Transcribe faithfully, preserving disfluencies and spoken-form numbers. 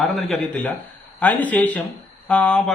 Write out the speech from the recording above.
ആരെന്ന് എനിക്കറിയത്തില്ല. അതിനുശേഷം ആ,